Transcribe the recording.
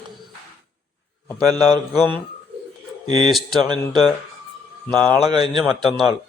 അപ്പോൾ എല്ലാവർക്കും ഈസ്റ്ററിന്റെ നാളെ കഴിഞ്ഞ് മറ്റന്നാൾ.